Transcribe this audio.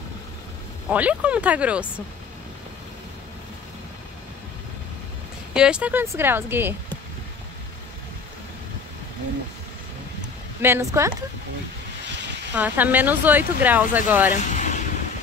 Olha como tá grosso. E hoje tá quantos graus, Gui? Menos quanto? Ó, tá menos 8 graus agora.